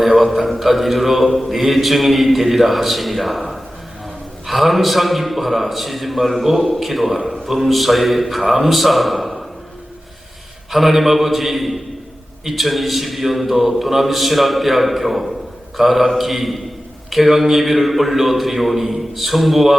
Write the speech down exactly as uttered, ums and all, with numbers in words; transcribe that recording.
와 땅까지 이르러 내 증인이 되리라 하시니라. 항상 기뻐하라. 쉬지 말고 기도하라. 범사에 감사하라. 하나님 아버지, 이천이십이 년도 두나미스 신학대학교 가을학기 개강 예배를 올려드리오니 성부와